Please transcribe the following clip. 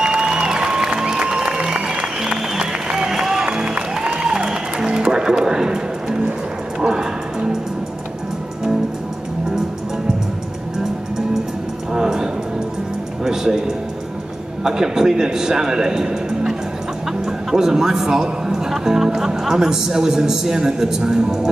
Black Glory. Let me see. I complete insanity. It wasn't my fault. I was insane at the time.